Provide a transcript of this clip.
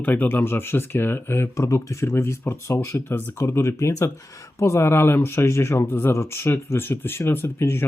Tutaj dodam, że wszystkie produkty firmy Wisport są szyte z Cordury 500, poza Ralem 6003, który jest szyty z 750.